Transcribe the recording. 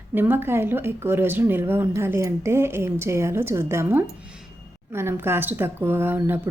నిమ్మకాయలు ఎక్కువ రోజులు నిల్వ ఉండాలి అంటే ఏం చేయాలో చూద్దాము. మనం కాస్ట్ తక్కువగా ఉన్నప్పుడు.